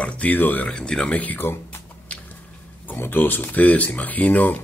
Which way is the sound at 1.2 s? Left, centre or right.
Left.